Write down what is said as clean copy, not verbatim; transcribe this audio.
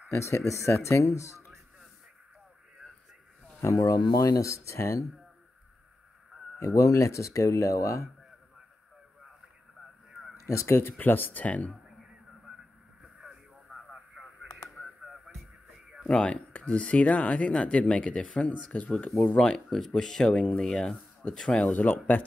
Let's hit the settings. And we're on minus 10. It won't let us go lower. Let's go to plus 10. Right, can you see that? I think that did make a difference because we're showing the trails a lot better.